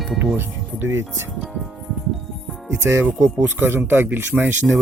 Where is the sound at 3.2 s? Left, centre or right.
Right.